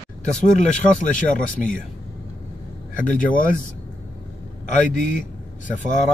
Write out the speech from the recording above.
تصوير الأشخاص الأشياء الرسمية حق الجواز، ID، سفارة.